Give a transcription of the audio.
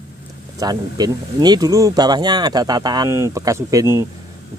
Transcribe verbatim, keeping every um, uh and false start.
Pecahan ubin. Ini dulu bawahnya ada tataan bekas ubin.